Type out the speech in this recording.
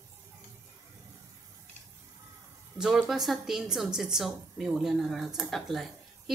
जवळपास हा 3 चमचे चव मी ओल्या नारळाचा टाकला आहे. ही.